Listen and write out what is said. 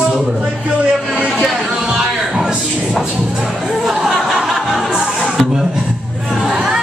Sober. Play Philly every weekend. You're a liar. What?